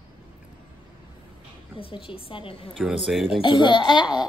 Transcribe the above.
That's what she said in her. Do you want to say anything to them?